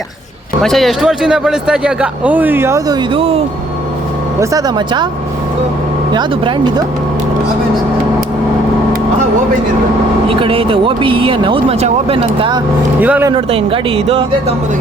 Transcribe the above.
ಮಚ್ಚ, ಎಷ್ಟು ವರ್ಷದಿಂದ ಬಳಸ್ತಾ ಇದೆಯಾ? ಓಯ್, ಯಾವುದು ಇದು? ಹೊಸದ ಮಚ್ಚ? ಯಾವುದು ಬ್ರ್ಯಾಂಡ್ ಇದು? ಈ ಕಡೆ ಐತೆ OBEN. ಹೌದು ಮಚ್ಚ, ಓಬೆನ್ ಅಂತ. ಇವಾಗಲೇ ನೋಡ್ತಾ ಇನ್ ಗಾಡಿ ಇದು.